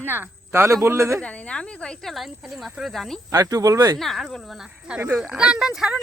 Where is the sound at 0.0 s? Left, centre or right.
Right.